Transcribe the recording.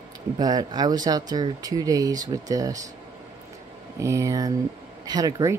But I was out there 2 days with this and had a great